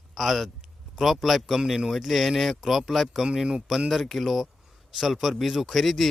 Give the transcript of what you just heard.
આ crop life કંપનીનું, એટલે એને ક્રોપ લાઈફ કંપનીનું 15 કિલો સલ્ફર બીજું ખરીદી.